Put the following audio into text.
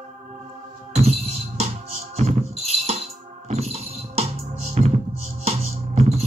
(no speech)